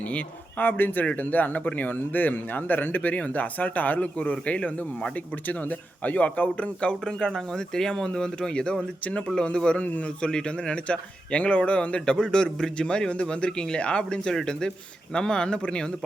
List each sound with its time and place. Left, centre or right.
0.6 s speech: left
6.1 s speech: left
7.0 s speech: centre; by 10.2 s left
10.2 s speech: centre